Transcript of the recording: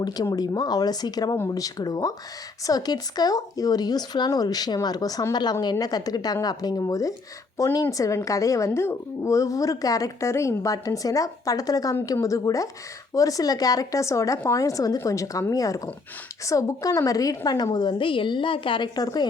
முடிக்க முடியுமோ அவ்வளோ சீக்கிரமாக முடிச்சுக்கிடுவோம். ஸோ கிட்ஸ்க்கும் இது ஒரு யூஸ்ஃபுல்லான ஒரு விஷயமா இருக்கும். சம்மரில் அவங்க என்ன கற்றுக்கிட்டாங்க அப்படிங்கும்போது பொன்னியின் செல்வன் கதையை வந்து ஒவ்வொரு கேரக்டரும் இம்பார்ட்டன்ஸ். ஏன்னா படத்தில் காமிக்கும் போது கூட ஒரு சில கேரக்டர்ஸோட பாயிண்ட்ஸ் வந்து கொஞ்சம் கம்மியாக இருக்கும். ஸோ புக்கை நம்ம ரீட் பண்ணும்போது வந்து எல்லா கேரக்டருக்கும்.